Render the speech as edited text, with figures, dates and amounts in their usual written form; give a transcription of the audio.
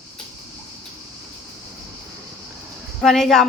ওখানে যে।